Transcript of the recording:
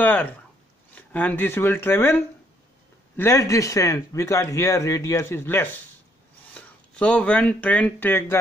And this will travel less distance because here radius is less. So when train take the